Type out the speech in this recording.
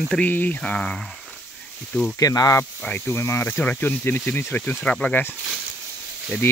Tree, itu can up, itu memang racun-racun, jenis-jenis racun serap lah guys. Jadi.